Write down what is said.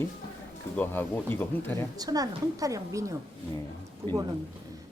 그거 하고 이거 흥타령? 천안 흥타령 민요. 예. 그거는.